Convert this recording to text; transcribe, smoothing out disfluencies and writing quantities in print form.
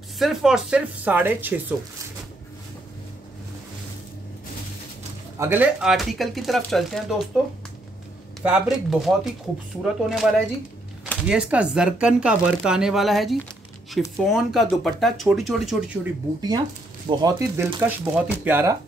सिर्फ और सिर्फ 650। अगले आर्टिकल की तरफ चलते हैं दोस्तों। फैब्रिक बहुत ही खूबसूरत होने वाला है जी। ये इसका जरकन का वर्क आने वाला है जी। शिफॉन का दुपट्टा, छोटी छोटी छोटी छोटी बूटियां, बहुत ही दिलकश, बहुत ही प्यारा।